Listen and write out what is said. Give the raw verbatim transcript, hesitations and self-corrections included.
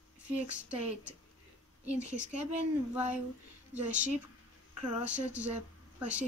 Fix stayed in his cabin while the ship crossed the Pacific.